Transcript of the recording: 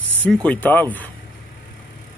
5 oitavos.